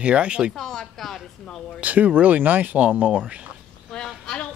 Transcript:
Here, actually, That's all I've got is mowers. Two really nice lawnmowers. Well, I don't.